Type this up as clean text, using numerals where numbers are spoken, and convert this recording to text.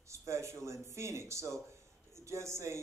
special in Phoenix. So just say